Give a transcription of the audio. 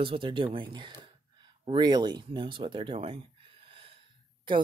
Knows what they're doing. Really knows what they're doing. Go.